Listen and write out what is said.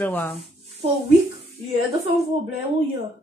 A while. For a week. You had the phone for a whole year.